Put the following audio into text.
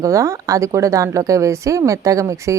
కదా, అది కూడా దాంట్లోకే వేసి మెత్తగా మిక్సీ.